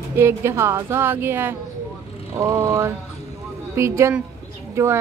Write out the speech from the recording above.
एक जहाज़ आ गया है और पिजन जो है।